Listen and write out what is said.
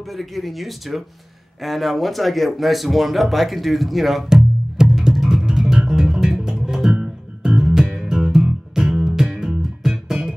Bit of getting used to, and once I get nice and warmed up, I can do, you know.